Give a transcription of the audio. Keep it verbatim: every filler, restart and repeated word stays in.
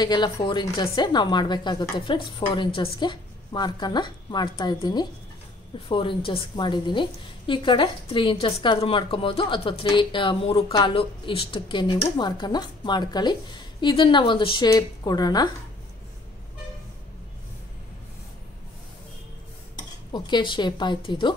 ಈಗೆಲ್ಲ ಫೋರ್ ಇಂಚಸ್ಸೇ ನಾವು ಮಾಡಬೇಕಾಗುತ್ತೆ ಫ್ರೆಂಡ್ಸ್. ಫೋರ್ ಇಂಚಸ್ಗೆ ಮಾರ್ಕನ್ನು ಮಾಡ್ತಾ ಇದ್ದೀನಿ. ಫೋರ್ ಇಂಚಸ್ಗೆ ಮಾಡಿದ್ದೀನಿ. ಈ ಕಡೆ ತ್ರೀ ಇಂಚಸ್ಗಾದರೂ ಮಾಡ್ಕೊಬೋದು ಅಥವಾ ತ್ರೀ ಮೂರು ಕಾಲು ಇಷ್ಟಕ್ಕೆ ನೀವು ಮಾರ್ಕನ್ನು ಮಾಡ್ಕೊಳ್ಳಿ. ಇದನ್ನು ಒಂದು ಶೇಪ್ ಕೊಡೋಣ. ಓಕೆ, ಶೇಪ್ ಆಯ್ತು ಇದು.